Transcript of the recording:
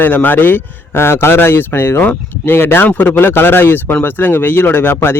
இந்த மாதிரி கலராக யூஸ் பண்ணியிருக்கோம். நீங்கள் டேம் ப்ரூஃபில் கலராக யூஸ் பண்ணும் பட்சத்தில் இங்கே வெயிலோட வெப்பம்.